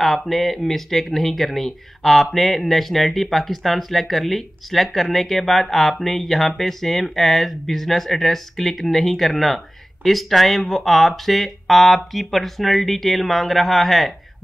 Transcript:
आपने मिस्टेक नहीं करनी। आपने नेशनैलिटी पाकिस्तान सेलेक्ट कर ली। सेलेक्ट करने के बाद आपने यहाँ पे same as business address click नहीं करना। इस टाइम वो आपसे आपकी पर्सनल डिटेल मांग रहा है।